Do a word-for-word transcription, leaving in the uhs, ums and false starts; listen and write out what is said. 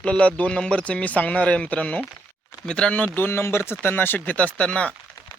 आपल्याला दोन नंबरचं मी सांगणार आहे मित्रांनो. मित्रांनो, दोन नंबरचं तणनाशक घेत असताना.